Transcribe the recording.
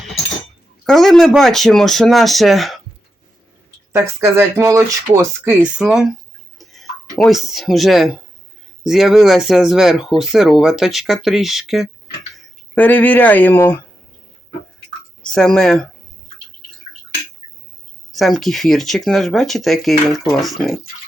Коли ми бачимо, що наше, так сказати, молочко скисло, ось вже з'явилася зверху сироваточка трішки. Перевіряємо сам кефірчик наш, бачите, який він класний.